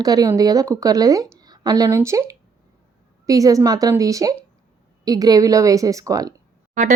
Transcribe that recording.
Curry ఉంది కదా కుక్కర్లోది, అందులో నుంచి పీసెస్ మాత్రం తీసి ఈ గ్రేవీలో వేసేసుకోవాలి. మటన్.